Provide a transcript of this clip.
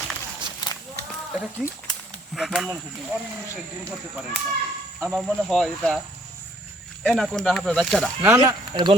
এটা কি? বন মানুষের ডিম। বন মানুষের ডিম হতে পারে এটা। আমার মনে হয় এটা এনাকোন্ডা হাফের বাচ্চারা। না না, এটা।